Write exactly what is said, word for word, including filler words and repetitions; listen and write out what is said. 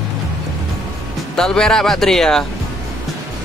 Tol Perak Pak Tri ya.